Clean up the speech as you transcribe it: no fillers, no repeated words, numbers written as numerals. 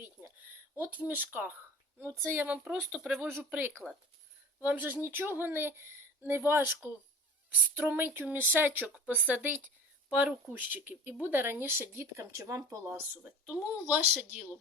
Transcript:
Квітня. От в мішках. Ну, це я вам просто привожу приклад. Вам же ж нічого не важко встромить у мішечок, посадить пару кущиків і буде раніше діткам чи вам поласувати. Тому ваше діло.